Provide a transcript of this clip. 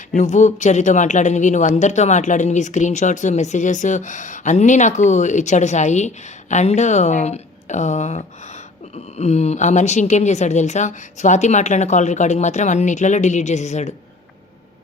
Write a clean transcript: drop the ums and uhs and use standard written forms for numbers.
నువ్వు చెర్రీతో మాట్లాడినవి, నువ్వు అందరితో మాట్లాడినవి, screen shots, messages అన్నీ నాకు ఇచ్చాడు సాయి. అండ్ ఆ మనిషి ఇంకేం చేశాడు తెలుసా? స్వాతి మాట్లాడిన కాల్ రికార్డింగ్ మాత్రం అన్నిట్లలో డిలీట్ చేసేసాడు.